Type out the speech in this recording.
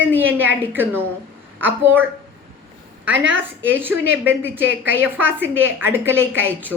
നീ എന്നെ അടിക്കുന്നു? അപ്പോൾ അനാസ് യേശുവിനെ ബന്ധിച്ച് കയ്യഫാസിന്റെ അടുക്കലേക്ക് അയച്ചു.